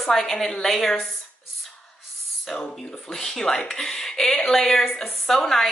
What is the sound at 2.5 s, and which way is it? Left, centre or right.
A woman's voice, centre.